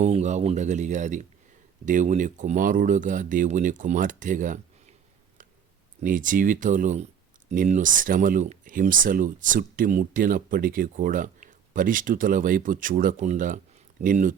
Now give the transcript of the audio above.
ఉండగలిగాది. దేవుని కుమారుడుగా, దేవుని కుమార్తెగా నీ జీవితంలో నిన్ను శ్రమలు, హింసలు చుట్టి ముట్టినప్పటికీ కూడా పరిస్థితుల వైపు చూడకుండా నిన్ను.